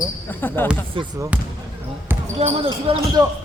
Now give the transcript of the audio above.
나 어디 있었어? 수비 하나만 더, 수비 하나만 더.